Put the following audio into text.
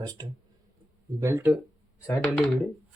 First belt ಸೈಡಲ್ಲಿ ಇಡಿ.